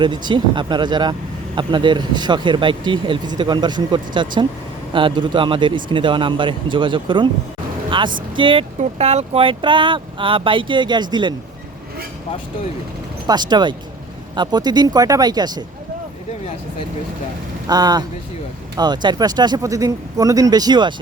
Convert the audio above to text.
দিচ্ছি। আপনারা যারা আপনাদের শখের বাইকটি এলপিজিতে কনভার্সন করতে চাচ্ছেন, দ্রুত আমাদের স্ক্রিনে দেওয়া নাম্বারে যোগাযোগ করুন। আজকে টোটাল কয়টা বাইকে গ্যাস দিলেন? পাঁচটা হইবে। পাঁচটা বাইক। প্রতিদিন কয়টা বাইক আসে? এটা আমি আসে চার পাঁচটা, বেশিও আসে। ও, চার পাঁচটা আসে প্রতিদিন, কোনো দিন বেশিও আসে।